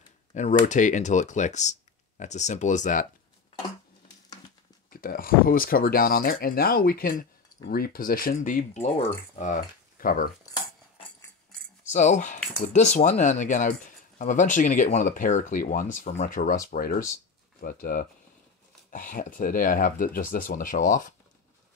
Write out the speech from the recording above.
and rotate until it clicks. That's as simple as that. Get that hose cover down on there, and now we can reposition the blower cover. So with this one, and again, I'm eventually going to get one of the Paraclete ones from Retro Respirators, but today I have just this one to show off.